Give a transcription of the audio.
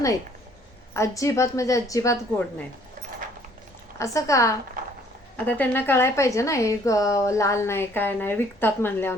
नाहीत, अजिबात म्हणजे अजिबात गोड नाही. असं का? आता त्यांना कळायला पाहिजे ना, हे लाल नाही काय नाही विकतात म्हणल्यावर.